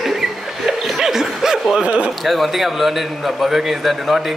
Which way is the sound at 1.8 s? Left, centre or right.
Right.